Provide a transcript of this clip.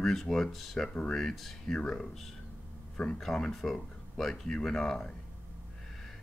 Is what separates heroes from common folk like you and I.